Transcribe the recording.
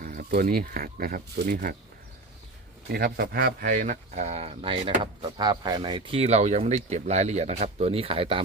ตัวนี้หักนะครับ ตัวนี้หัก นี่ครับสภาพภายในนะครับ สภาพภายในที่เรายังไม่ได้เก็บรายละเอียดนะครับ ตัวนี้ขายตาม